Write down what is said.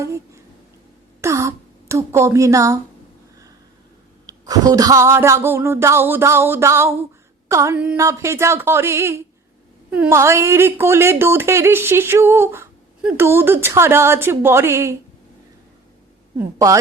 তাপ তো কমে না। ক্ষুধার আগুন দাও দাও দাও কান্না ভেজা ঘরে, মায়ের কোলে দুধের শিশু দুধ ছাড়া আজ মরে।